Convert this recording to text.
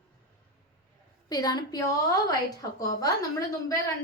അപ്പൊ ഇതാണ് pure white hakoba. നമ്മൾ മുമ്പേ കണ്ട.